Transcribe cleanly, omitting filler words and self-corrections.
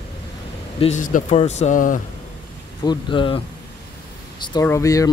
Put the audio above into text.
This is the first food store over here.